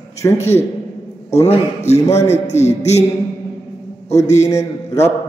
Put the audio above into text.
Çünkü onun iman ettiği din, o dinin Rab.